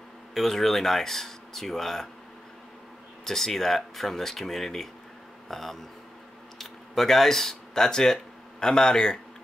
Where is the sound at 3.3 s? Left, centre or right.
Centre.